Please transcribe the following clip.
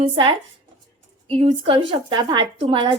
नुसार यूज करू शकता भात तुम्हाला.